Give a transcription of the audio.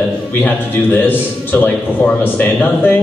We have to do this to like perform a stand-up thing.